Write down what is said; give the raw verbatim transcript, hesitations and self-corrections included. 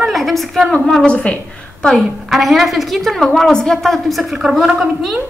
اللي هتمسك فيها المجموعة الوظيفية. طيب أنا هنا في الكيتون المجموعة الوظيفية بتاعتي بتمسك في الكربونه رقم اتنين.